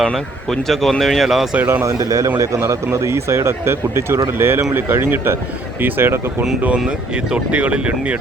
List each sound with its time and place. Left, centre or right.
0.0 s speech: centre
1.5 s speech: right
1.8 s a man's voice: right
7.3 s speech: centre